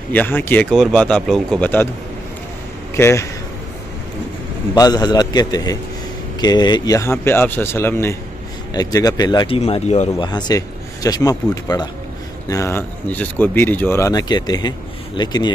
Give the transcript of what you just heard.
यहाँ की एक और बात आप लोगों को बता दूँ कि बाज़ हज़रात कहते हैं कि यहाँ पे आप सल्लल्लाहु अलैहि वसल्लम ने एक जगह पे लाठी मारी और वहाँ से चश्मा फूट पड़ा, जिसको बीर जोराना कहते हैं। लेकिन ये